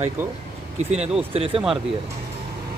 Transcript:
भाई को किसी ने तो उस तरह से मार दिया है।